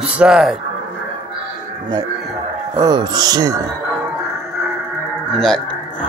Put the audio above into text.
Side. Like, oh shit. Like.